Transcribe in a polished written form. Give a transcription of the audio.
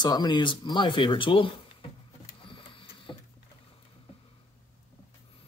So I'm going to use my favorite tool.